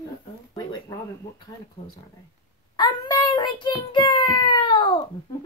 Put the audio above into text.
Uh-oh. Wait, wait, Robin, what kind of clothes are they? American Girl!